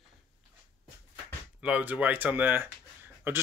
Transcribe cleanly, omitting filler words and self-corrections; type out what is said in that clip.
Loads of weight on there.